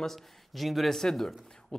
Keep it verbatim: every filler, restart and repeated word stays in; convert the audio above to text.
De endurecedor. O